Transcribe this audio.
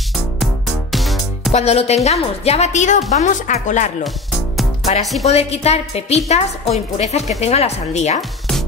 Cuando lo tengamos ya batido, vamos a colarlo, para así poder quitar pepitas o impurezas que tenga la sandía.